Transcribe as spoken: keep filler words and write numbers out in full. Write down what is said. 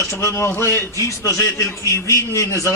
Щоб ви могли дійсно жити в тій вільній, незалежній.